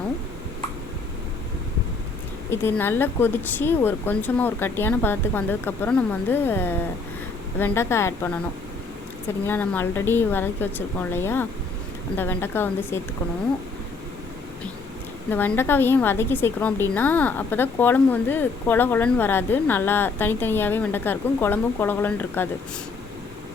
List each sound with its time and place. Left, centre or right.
2.5 s a woman's voice: centre
15.3 s a woman's voice: centre